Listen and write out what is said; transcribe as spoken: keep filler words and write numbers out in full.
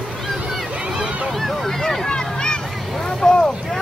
Go, go, go, go. Gamble!